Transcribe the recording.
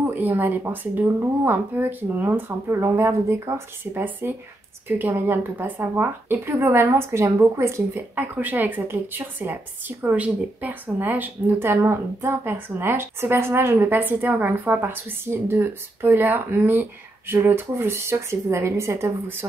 Et on a les pensées de Lou un peu qui nous montrent un peu l'envers du décor, ce qui s'est passé, ce que Camélia ne peut pas savoir. Et plus globalement, ce que j'aime beaucoup et ce qui me fait accrocher avec cette lecture, c'est la psychologie des personnages, notamment d'un personnage. Ce personnage, je ne vais pas le citer encore une fois par souci de spoiler, mais je le trouve, je suis sûre que si vous avez lu cette œuvre, vous saurez.